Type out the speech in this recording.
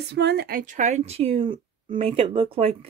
This one, I tried to make it look like